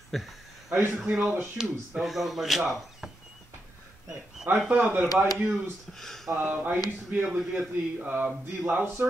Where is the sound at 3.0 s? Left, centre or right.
Centre.